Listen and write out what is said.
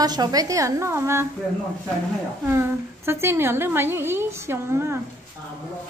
Số bé thì nó mà. Ừ, sao xin nữa lương mà những ý xong à.